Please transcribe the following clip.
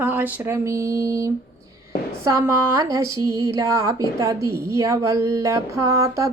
ആശ്രമീ. സമാനശീലാപി തദീയവല്ലഭാ.